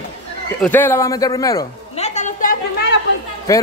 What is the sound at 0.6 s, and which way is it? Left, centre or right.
A woman's voice, centre.